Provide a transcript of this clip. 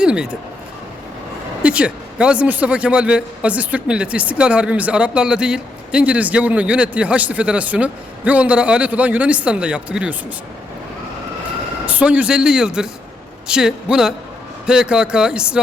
Miydi? 2. Gazi Mustafa Kemal ve Aziz Türk Milleti İstiklal Harbimizi Araplarla değil, İngiliz gavurunun yönettiği Haçlı Federasyonu ve onlara alet olan Yunanistan'la yaptı biliyorsunuz. Son 150 yıldır ki buna PKK, İsrail,